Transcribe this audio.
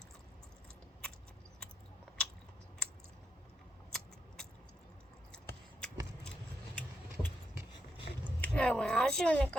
여러분, 아쉬우니까.